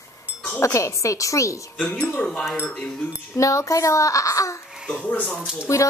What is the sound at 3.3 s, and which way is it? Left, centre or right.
A woman's voice, left.